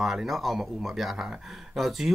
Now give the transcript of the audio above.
လေနော်အောက်မှာဥပမာပြထားတယ်။အဲ့တော့